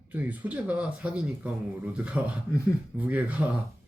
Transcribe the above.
또 이 소재가 사기니까 뭐 로드가 무게가.